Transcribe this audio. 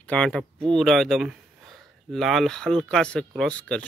कांटा पूरा एकदम लाल हल्का सा क्रॉस कर।